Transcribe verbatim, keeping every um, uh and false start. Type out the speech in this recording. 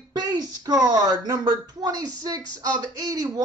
Base card number twenty-six of eighty-one.